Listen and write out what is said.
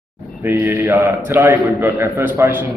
Today we've got our first patient.